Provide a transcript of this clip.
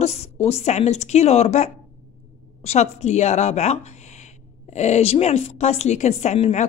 واستعملت كيلو وربع وشاطت ليا رابعه. جميع الفقاس اللي كنستعمل.